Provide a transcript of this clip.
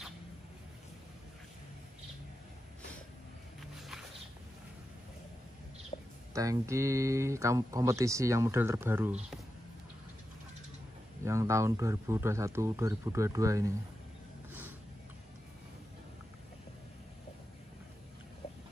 Tangki kompetisi yang model terbaru yang tahun 2021-2022 ini.